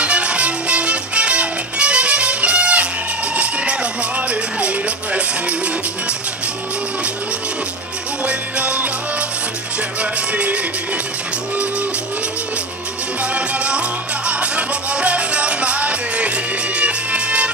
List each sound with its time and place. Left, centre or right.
0.0 s music: right
8.3 s music: right
10.3 s music: right
13.2 s music: right